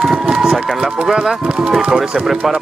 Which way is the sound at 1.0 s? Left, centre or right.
Centre.